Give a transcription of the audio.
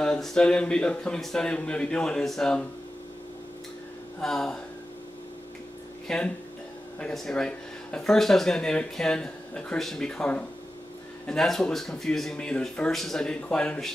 The upcoming study I'm going to be doing is Can, I gotta say it right. At first I was going to name it Can a Christian Be Carnal? And that's what was confusing me. There's verses I didn't quite understand.